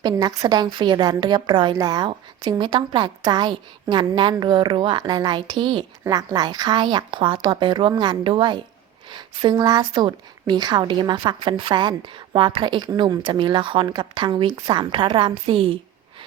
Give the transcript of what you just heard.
เป็นนักแสดงฟรีแลนซ์เรียบร้อยแล้ว จึงไม่ต้องแปลกใจ งานแน่นรัวๆ หลายๆ ที่หลากหลายค่ายอยากคว้าตัวไปร่วมงานด้วย ซึ่งล่าสุดมีข่าวดีมาฝากแฟนๆ ว่าพระเอกหนุ่มจะมีละครกับทางวิก3พระราม4